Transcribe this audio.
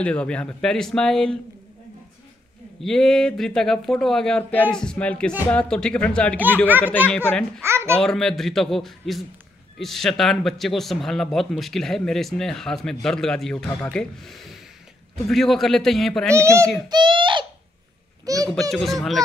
दे दो अब यहाँ पे प्यारी स्माइल। ये धृता का फोटो आ गया और प्यारी सी स्माइल के साथ। तो ठीक है फ्रेंड्स, आज की वीडियो का करते हैं यहीं पर एंड। और मैं धृता को इस शैतान बच्चे को संभालना बहुत मुश्किल है, मेरे इसने हाथ में दर्द लगा दी है उठा उठा के। तो वीडियो को कर लेते हैं यहीं पर एंड, क्योंकि मेरे को बच्चे को संभालने।